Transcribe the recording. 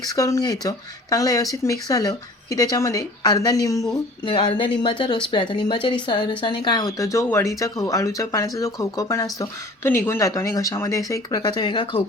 Mix करून घ्यायचं. चांगलं व्यवस्थित मिक्स झालं की त्याच्यामध्ये अर्धा लिंबाचा रस पिळायचा. लिंबाच्या रसाने काय होतं, जो वडीचा अळूच्या पाण्याचा जो खवखवपणा असतो तो निघून जातो आणि घशामध्ये असं एक प्रकारचा वेगळा.